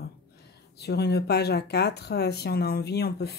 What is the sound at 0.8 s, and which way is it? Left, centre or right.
Speech, left.